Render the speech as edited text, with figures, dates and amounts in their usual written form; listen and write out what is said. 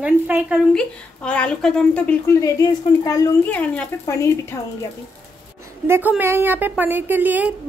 Fry करूँगी और आलू का दम तो बिल्कुल रेडी है, इसको निकाल लूँगी। एंड यहाँ पे पनीर बिठाऊंगी अभी। देखो मैं यहाँ पे पनीर के लिए